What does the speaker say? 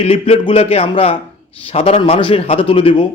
লিফলেটগুলোকে আমরা সাধারণ মানুষের হাতে তুলে দিব।